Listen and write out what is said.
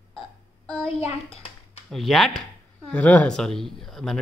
Yacht. Yacht र है, sorry मैंने।